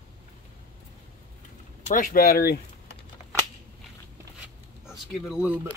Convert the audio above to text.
Fresh battery. Let's give it a little bit